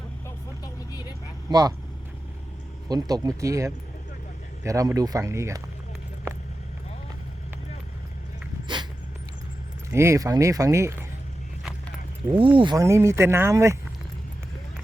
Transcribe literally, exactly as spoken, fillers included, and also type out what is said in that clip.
ตกฝนตกเมื่อกี้ได้ปะ บ่ ฝนตกเมื่อกี้ครับ เดี๋ยวเรามาดูฝั่งนี้กัน นี่ฝั่งนี้ฝั่งนี้ โอ้ฝั่งนี้มีแต่น้ำเว้ย